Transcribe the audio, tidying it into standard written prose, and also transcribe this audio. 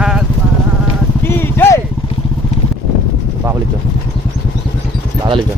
की जय। बाहुबली। दादा।